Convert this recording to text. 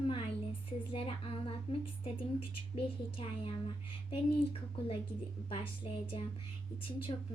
Aylin. Sizlere anlatmak istediğim küçük bir hikayem var. Ben ilkokula başlayacağım için çok